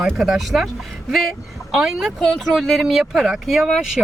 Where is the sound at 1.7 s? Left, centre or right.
Centre.